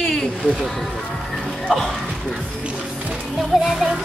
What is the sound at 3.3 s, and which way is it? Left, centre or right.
Speech, centre.